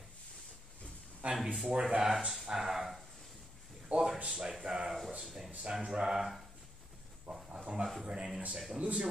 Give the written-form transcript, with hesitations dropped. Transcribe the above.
And before that, others like, what's her name, Sandra, well, I'll come back to her name in a second. Lucy.